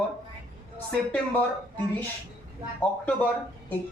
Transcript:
September 30, October.